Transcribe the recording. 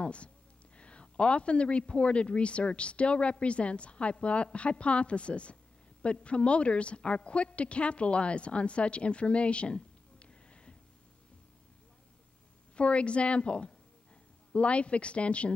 Often the reported research still represents hypothesis, but promoters are quick to capitalize on such information. For example, life extension.